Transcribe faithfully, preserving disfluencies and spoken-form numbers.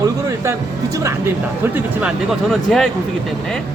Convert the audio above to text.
얼굴을 일단 비추면 안 됩니다. 절대 비치면 안 되고 저는 제아의 고수이기 때문에.